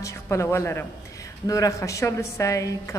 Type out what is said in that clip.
چې خپله ولرم. نوره خوشحال اوسئ.